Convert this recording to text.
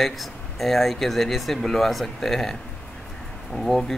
AI के ज़रिए से बुलवा सकते हैं, वो भी।